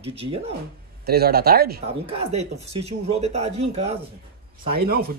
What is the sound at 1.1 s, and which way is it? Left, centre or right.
Speech, right.